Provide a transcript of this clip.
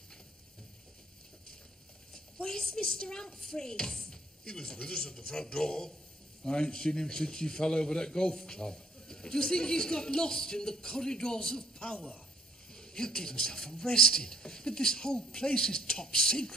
Where's Mr. Humphries? He was with us at the front door. I ain't seen him since he fell over that golf club. Do you think he's got lost in the corridors of power? He'll get himself arrested. But this whole place is top secret.